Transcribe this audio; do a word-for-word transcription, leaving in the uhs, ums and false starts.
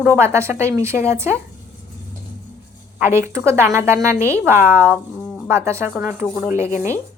পুরো বাতাসাটাই মিশে গেছে, আর একটুকু দানা দানা নেই বা বাতাসার কোনো টুকরো লেগে নেই।